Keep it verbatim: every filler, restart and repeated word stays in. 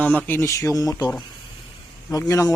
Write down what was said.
Makinis yung motor, huwag nyo nang